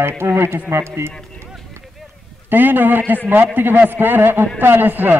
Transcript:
Over की समाप्ति, 3 over की समाप्ति के बाद स्कोर है 39 रन।